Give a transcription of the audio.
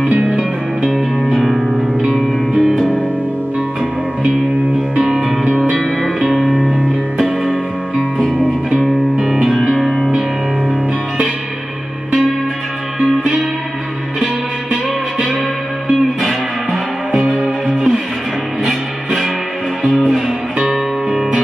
(no speech)